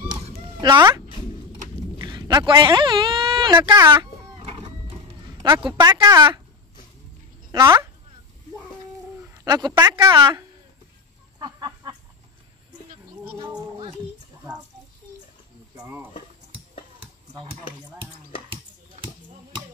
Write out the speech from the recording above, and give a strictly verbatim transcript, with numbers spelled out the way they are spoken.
Ló là quay nó cả là cụ bác cả ló là cụ bác cả.